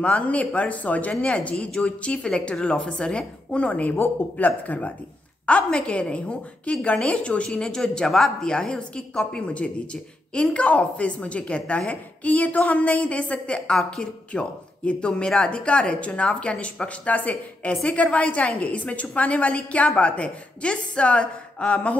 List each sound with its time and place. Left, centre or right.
0.0 s a woman's voice: left
5.5 s a woman's voice: left
9.4 s a woman's voice: left
13.7 s a woman's voice: centre